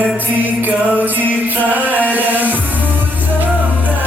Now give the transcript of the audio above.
ที่เก่าที่แผลเดิม